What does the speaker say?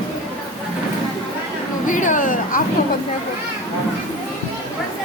Video ఆపుకో కొంతసేపు.